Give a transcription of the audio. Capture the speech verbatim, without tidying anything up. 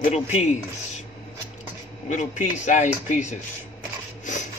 Little peas. Little pea-sized pieces.